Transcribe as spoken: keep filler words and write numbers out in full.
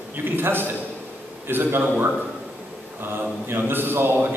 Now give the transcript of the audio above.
You can test it. Is it gonna work? Um, you know, this is all,